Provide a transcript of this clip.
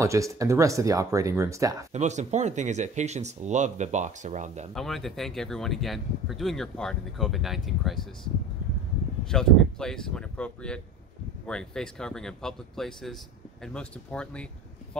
And the rest of the operating room staff. The most important thing is that patients love the box around them. I wanted to thank everyone again for doing your part in the COVID-19 crisis. Sheltering in place when appropriate, wearing face covering in public places, and most importantly,